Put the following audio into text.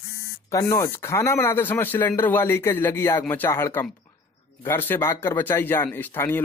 कन्नौज, खाना बनाते समय सिलेंडर हुआ लीकेज, लगी आग, मचा हड़कंप। घर से भागकर बचाई जान, स्थानीय।